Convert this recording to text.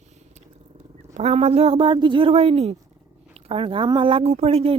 પણ આમાં 10-12 દી જરવાય નહીં, કારણ કે આમાં લાગુ પડી જાય.